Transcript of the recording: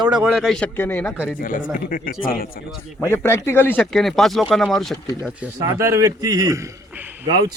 एवढ्या गोळ्या काही शक्य नाही ना खरेदी करणं, म्हणजे प्रॅक्टिकली शक्य नाही. पाच लोकांना मारू शकतील अशी. सादर व्यक्ती ही गावची.